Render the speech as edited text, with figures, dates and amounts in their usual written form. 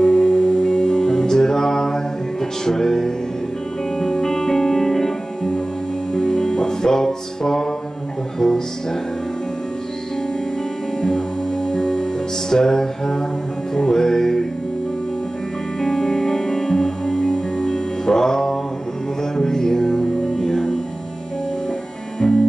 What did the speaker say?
And did I betray my thoughts for the hostess and step away from the reunion?